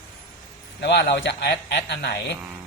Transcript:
แล้วว่าเราจะ add อันไหน